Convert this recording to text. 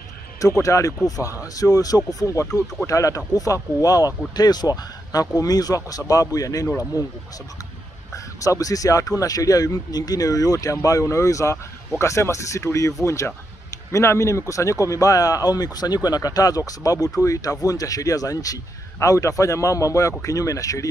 Tuko tayari kufa, sio kufungwa tu, tuko tayari hata kufa, kuuawa, kuteswa na kuumizwa kwa sababu ya neno la Mungu, kwa sababu sisi hatuna sheria nyingine yoyote ambayo unaweza ukasema sisi tuliivunja. Mimi naamini mikusanyiko mibaya au mikusanyiko inakatazwa kwa sababu tu itavunja sheria za nchi au itafanya mambo ambayo yako kinyume na sheria.